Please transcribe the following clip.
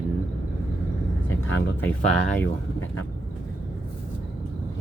เส้นทางรถไฟฟ้าอยู่นะครับ